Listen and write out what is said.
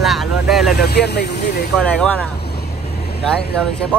Lạ luôn, đây là lần đầu tiên mình cũng nhìn thấy con này các bạn ạ. Đấy, giờ mình sẽ bóp.